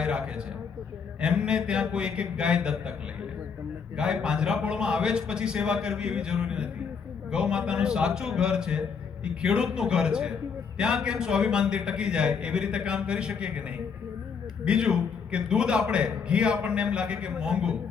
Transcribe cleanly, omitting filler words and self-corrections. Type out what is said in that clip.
રાખે છે, એમને ત્યાં કોઈ એક એક ગાય દત્તક લઈ લે. ગાય પાંજરાપોળમાં આવે જ પછી સેવા કરવી એવી જરૂરી નથી. ગૌ માતાનું સાચું ઘર છે એ ખેડૂતનું ઘર છે. ત્યાં કેમ સ્વાભિમાનથી ટકી જાય એવી રીતે કામ કરી શકીએ કે નહીં? બીજું કે દૂધ આપણે, ઘી આપણને એમ લાગે કે મોંઘું.